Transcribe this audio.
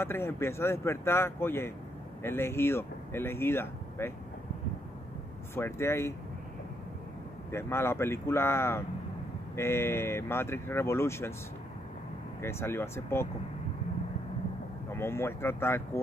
Matrix empieza a despertar, oye, elegido, elegida, ¿ves? Fuerte ahí. Es más, la película Matrix Revolutions, que salió hace poco, como muestra tal.